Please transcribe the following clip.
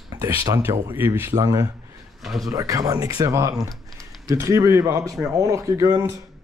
Der stand ja auch ewig lange. Also da kann man nichts erwarten. Getriebeheber habe ich mir auch noch gegönnt.